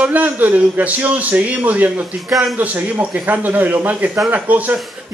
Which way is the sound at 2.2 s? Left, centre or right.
Centre.